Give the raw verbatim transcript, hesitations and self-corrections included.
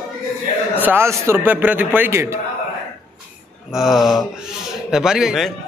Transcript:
सात सौ रुपये प्रति पैकेट। व्यापारी भाई।